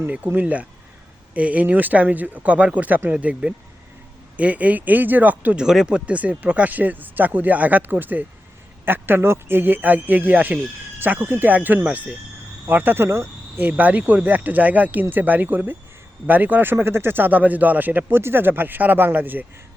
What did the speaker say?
কুমিল্লা, এই নিউজটা আমি কভার করছি, আপনারা দেখবেন। এই যে রক্ত ঝরে পড়তেছে, প্রকাশ্যে চাকু দিয়ে আঘাত করছে, একটা লোক এগিয়ে এগিয়ে আসেনি। চাকু কিন্তু একজন মারছে। অর্থাৎ হলো এই বাড়ি করবে, একটা জায়গা কিনছে, বাড়ি করবে, বাড়ি করার সময় কিন্তু একটা চাঁদাবাজি দল আসে। এটা প্রতিটা সারা বাংলাদেশে।